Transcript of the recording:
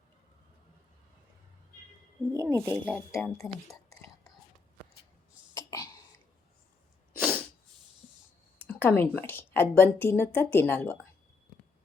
ಏನಿದೆ ಇಲ್ಲ ಅಡ್ಡ ಅಂತ ಗೊತ್ತಾಗ್ತಾಯಿಲ್ಲಪ್ಪ. ಕಮೆಂಟ್ ಮಾಡಿ, ಅದು ಬಂದು ತಿನ್ನುತ್ತಾ ತಿನ್ನಲ್ವ?